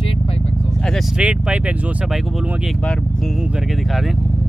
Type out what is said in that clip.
Straight pipe exhaust. अच्छा, straight pipe exhaust है। भाई को बोलूँगा कि एक बार भूं भूं करके दिखा दें।